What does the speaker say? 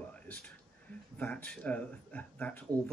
That although.